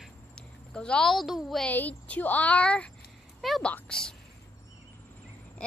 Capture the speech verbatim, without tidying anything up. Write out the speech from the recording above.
It goes all the way to our mailbox.